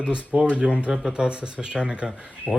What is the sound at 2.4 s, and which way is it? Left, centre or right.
Speech, right.